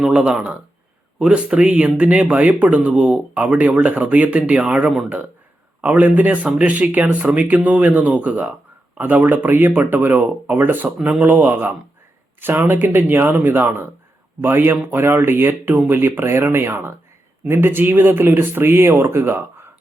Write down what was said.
എന്നുള്ളതാണ്. ഒരു സ്ത്രീ എന്തിനെ ഭയപ്പെടുന്നുവോ അവിടെ അവളുടെ ഹൃദയത്തിന്റെ ആഴമുണ്ട്. അവൾ എന്തിനെ സംരക്ഷിക്കാൻ ശ്രമിക്കുന്നുവെന്ന് നോക്കുക. അത് അവളുടെ പ്രിയപ്പെട്ടവരോ അവളുടെ സ്വപ്നങ്ങളോ ആകാം. ചാണക്യന്റെ ജ്ഞാനം ഇതാണ്: ഭയം ഒരാളുടെ ഏറ്റവും വലിയ പ്രേരണയാണ്. നിന്റെ ജീവിതത്തിൽ ഒരു സ്ത്രീയെ ഓർക്കുക.